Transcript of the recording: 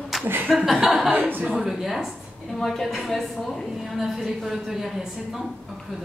Zéro Le Gast. Et moi, Cathy Masson. Et on a fait l'école hôtelière il y a 7 ans, au Clos.